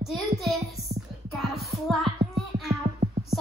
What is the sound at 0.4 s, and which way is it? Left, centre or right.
Speech, centre.